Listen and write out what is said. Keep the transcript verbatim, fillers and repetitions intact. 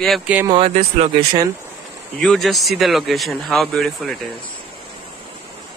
We have came over this location. You just see the location, how beautiful it is.